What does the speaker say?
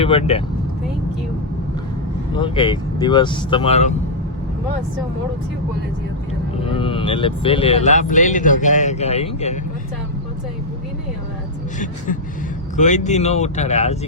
Birthday. Thank you. Okay, દિવસ તમારો? બસ જો, મોડું થયું કોલેજ અત્યારે. એટલે પેલે લાભ લઈ લીધો ગાય ગાય એમ કે. 50 50 પૂગી નહીં હવે આજે. કોઈ દી ન ઉઠાડે આજે.